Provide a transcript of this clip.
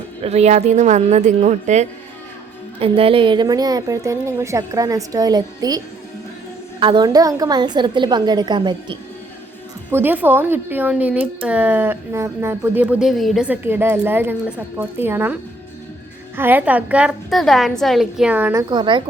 റിയാദിൽ നിന്ന് വന്നത് ഇങ്ങോട്ട്. എന്തായാലും 7 മണി ആയപ്പോഴത്തേനും ഞങ്ങൾ ഷക്ര നെസ്റ്റോയിലെത്തി. അതുകൊണ്ട് ഞങ്ങൾക്ക് മത്സരത്തിൽ പങ്കെടുക്കാൻ പറ്റി. പുതിയ ഫോൺ കിട്ടിയോണ്ട് ഇനി പുതിയ പുതിയ വീഡിയോസൊക്കെ ഇടാം. എല്ലാവരും ഞങ്ങളെ സപ്പോർട്ട് ചെയ്യണം. ഹയ തകർത്ത് ഡാൻസ് കളിക്കുകയാണ്. കുറേ.